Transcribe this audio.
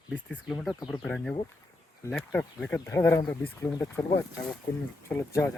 20-30 kilometre, তারপরে পেরান যাবো। লেকের ধারে ধারে আমরা 20 কিলোমিটার চলবো আর যাবো কুনমিং। চলো যা।